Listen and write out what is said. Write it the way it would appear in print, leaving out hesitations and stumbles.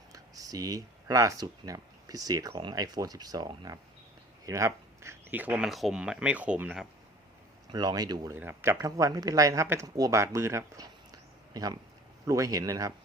สีล่าสุดนะครับพิเศษของ iPhone 12 นะครับ เห็นไหมครับ ที่เขาว่ามันคมไหมไม่คมนะครับ ลองให้ดูเลยนะครับ จับทั้งวันไม่เป็นไรนะครับ ไม่ต้องกลัวบาดมือนะครับ นี่ครับลูบให้เห็นเลยนะครับ